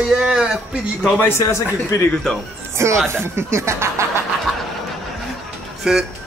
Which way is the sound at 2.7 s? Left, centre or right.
Right.